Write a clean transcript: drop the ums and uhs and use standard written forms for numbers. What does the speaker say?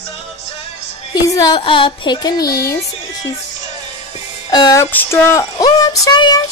He's a Pekingese. He's extra. Oh, I'm sorry.